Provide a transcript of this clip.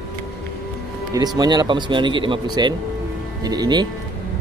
Jadi semuanya RM89.50. Jadi ini.